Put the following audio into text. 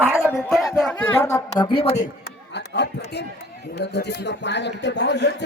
पाहायला मिळतोय आपल्याला केदारनाथ नगरीमध्ये आणि अप्रतिम गोलंदाजी सुद्धा पाहायला मिळते. बॉल.